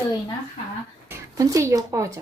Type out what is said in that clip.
เลยนะคะมันจะยกออกจาก